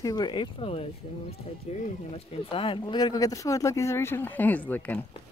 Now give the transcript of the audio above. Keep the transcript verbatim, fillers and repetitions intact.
See where April is and where's Tajiri? He must be inside. Well, we gotta go get the food. Look, he's reaching. He's looking.